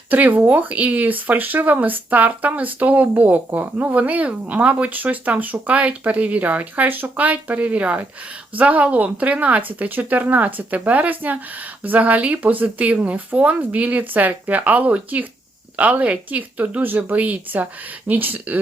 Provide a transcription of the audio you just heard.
Тривог і з фальшивими стартами з того боку. Ну, вони, мабуть, щось там шукають, перевіряють. Хай шукають, перевіряють. Загалом 13-14 березня взагалі позитивний фон в Білій Церкві. Але ті, хто дуже боїться.